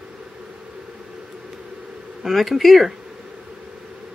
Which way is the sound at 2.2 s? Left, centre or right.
Centre.